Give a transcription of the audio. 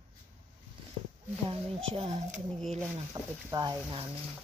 Ang dami siya. Binigay lang ng kapitbahay namin.